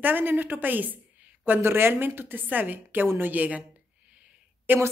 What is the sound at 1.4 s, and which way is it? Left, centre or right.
A woman's voice, right.